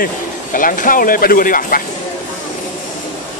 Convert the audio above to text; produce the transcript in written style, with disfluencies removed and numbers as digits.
กำลังเข้าเลยไปดูกันดีกว่าไป